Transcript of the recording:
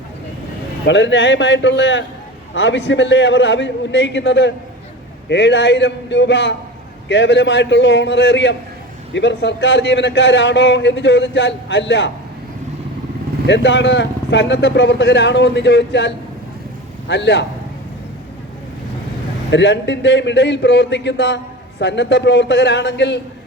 വളരെ ന്യായമായിട്ടുള്ള ആവശ്യമല്ലേ അവർ ഉന്നയിക്കുന്നത്? 7000 രൂപ കേവലമായിട്ടുള്ള ഓണറേറിയം. ഇവർ സർക്കാർ ജീവനക്കാരാണോ എന്ന് ചോദിച്ചാൽ അല്ല. എന്താണ്, സന്നദ്ധ പ്രവർത്തകരാണോ എന്ന് ചോദിച്ചാൽ അല്ല. രണ്ടിന്റെയും ഇടയിൽ പ്രവർത്തിക്കുന്ന സന്നദ്ധ പ്രവർത്തകരാണെങ്കിൽ.